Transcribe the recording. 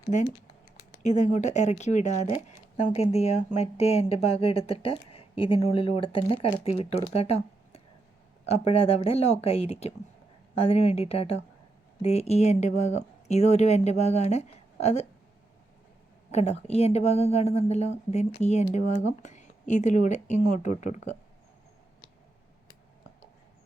Then ഇതിങ്ങോട്ട് ഇറക്കി വിടാതെ നമുക്ക് എന്ത് ചെയ്യാം, മറ്റേ എന്റെ ഭാഗം എടുത്തിട്ട് ഇതിനുള്ളിലൂടെ തന്നെ കടത്തി വിട്ടു കൊടുക്കാം കേട്ടോ. അപ്പോഴതവിടെ ലോക്കായിരിക്കും. അതിന് വേണ്ടിയിട്ടാട്ടോ. ദേ ഈ എന്റെ ഭാഗം, ഇതൊരു എന്റെ ഭാഗമാണ്. അത് കണ്ടോ, ഈ എന്റെ ഭാഗം കാണുന്നുണ്ടല്ലോ. Then ഈ എന്റെ ഭാഗം ഇതിലൂടെ ഇങ്ങോട്ട് ഇട്ട് കൊടുക്കുക.